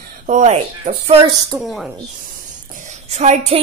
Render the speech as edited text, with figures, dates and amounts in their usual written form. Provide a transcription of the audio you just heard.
Alright, the first one. Try